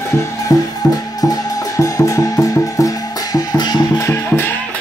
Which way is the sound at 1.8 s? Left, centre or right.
Left.